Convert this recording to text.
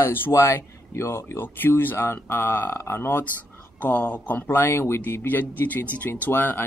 Is why your queues are not complying with the BJJ 2021.